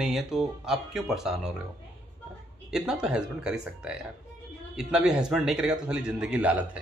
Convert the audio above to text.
नहीं है तो आप क्यों परेशान हो रहे हो? इतना तो हस्बैंड कर ही सकता है यार, इतना भी हस्बैंड नहीं करेगा तो साली ज़िंदगी लालत है।